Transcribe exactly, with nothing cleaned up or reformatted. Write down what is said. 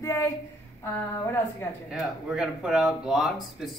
Day. Uh, what else you got, Jim? Yeah, we're gonna put out blogs specifically.